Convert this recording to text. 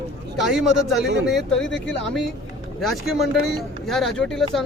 काही मदत झालेली नाही. तरी देखील आम्ही राजकीय मंडळी ह्या राजवटीला सांगतो.